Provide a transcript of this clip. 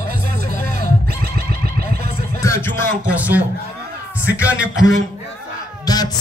Adwuma nkɔ so, sika ne kurom, but.